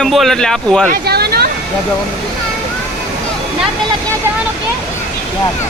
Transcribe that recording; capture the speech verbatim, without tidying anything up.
એમ બોલ એટલે આપું હાલ. ક્યાં જવાનો? ના, પેલા ક્યાં જવાનો કે?